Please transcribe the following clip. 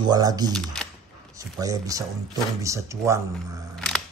Jual lagi supaya bisa untung, bisa cuan. Nah.